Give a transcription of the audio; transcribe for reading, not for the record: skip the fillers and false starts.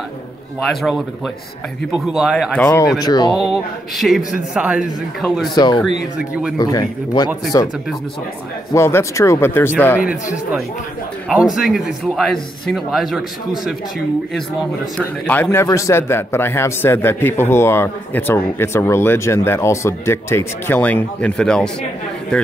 Lies are all over the place. I have people who lie. I see them in all shapes and sizes and colors and creeds like you wouldn't believe. In politics, it's a business of lies. Well, that's true, but there's you know what I mean? It's just like, all I'm saying is it's lies, saying that lies are exclusive to Islam with a certain Islamic I've never agenda. Said that, but I have said that people who are, it's a religion that also dictates killing infidels. There's